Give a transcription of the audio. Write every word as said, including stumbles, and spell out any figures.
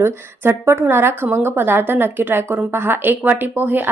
झटपट होणारा खमंग पदार्थ नक्की ट्राय करून पहा. एक वाटी पोहे.